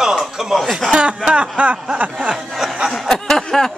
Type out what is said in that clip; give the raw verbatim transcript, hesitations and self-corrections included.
Come on.